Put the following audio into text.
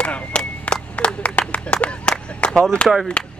Hold the trophy.